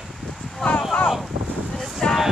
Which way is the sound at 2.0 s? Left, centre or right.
Centre.